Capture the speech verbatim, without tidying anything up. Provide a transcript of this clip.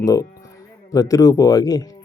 ಒಂದು ಪ್ರತಿರೂಪವಾಗಿ.